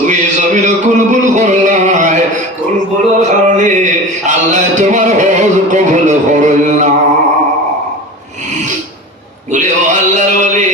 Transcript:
তুমি জমিনো কুন ভুল করলায়, কুন ভুলর কারণে আল্লায় তুমার হজ কবুল করইন না? বলে, ও আল্লাহর ওলি,